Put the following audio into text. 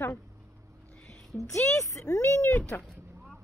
10 minutes.